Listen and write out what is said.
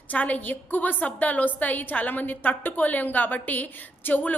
చాలా ఎక్కువ శబ్దాలు వస్తాయి, చాలా మంది తట్టుకోలేం కాబట్టి చెవులు.